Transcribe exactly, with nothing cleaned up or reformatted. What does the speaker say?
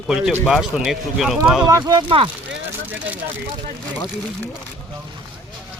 છે, બારસો ને એક રૂપિયાનો ભાવ છે. બારસો એકમાં.